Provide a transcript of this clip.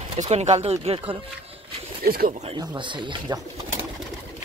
इसको निकाल दो, गेट खोलो, इसको पकड़ लो, बस सही है, जाओ।